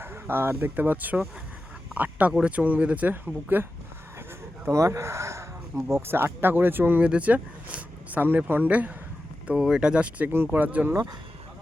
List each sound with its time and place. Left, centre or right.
0.0 s speech: right
4.7 s speech: right
7.0 s speech: right
9.6 s speech: centre
10.2 s speech: right
10.5 s speech: right